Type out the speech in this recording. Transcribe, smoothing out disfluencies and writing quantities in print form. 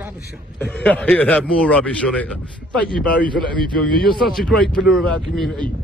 Rubbish on it. You'd have more rubbish on it. Thank you, Barry, for letting me film you. You're such a great pillar of our community.